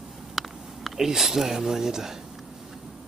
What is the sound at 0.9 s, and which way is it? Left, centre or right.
Speech, centre.